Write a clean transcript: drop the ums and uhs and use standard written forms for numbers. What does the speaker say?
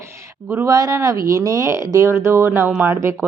ಗುರುವಾರ ನಾವು ಏನೇ ದೇವ್ರದ್ದು ನಾವು ಮಾಡಬೇಕು.